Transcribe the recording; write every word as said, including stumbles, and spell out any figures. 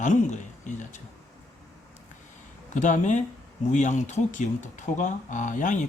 나눈 거예요. 이 자체는. 그 다음에 무양토, 기음토, 토가 아, 양이.